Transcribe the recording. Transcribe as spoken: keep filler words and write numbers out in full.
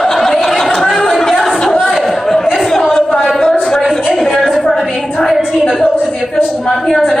Made it through, and guess what? Disqualified first race, embarrassed in front of the entire team, the coaches, the officials, my parents, and